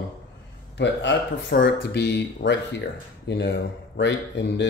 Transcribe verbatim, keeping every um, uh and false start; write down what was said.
But I prefer it to be right here, you know, right in this.